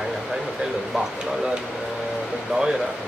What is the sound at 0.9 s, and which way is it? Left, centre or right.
Speech, centre.